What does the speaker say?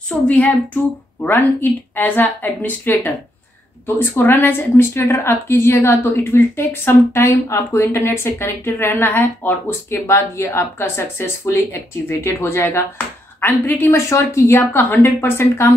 So we have to run it as a administrator. तो इसको run as administrator आप कीजिएगा तो it will take some time, आपको इंटरनेट से कनेक्टेड रहना है और उसके बाद ये आपका सक्सेसफुली एक्टिवेटेड हो जाएगा। I am pretty much sure कि ये आपका 100% काम।